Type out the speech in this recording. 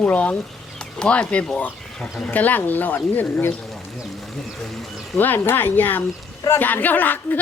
ร้อง คอยไปบอก กำลังหลอนเงินอยู่ ว่านผ้ายามจานเขารักเงิน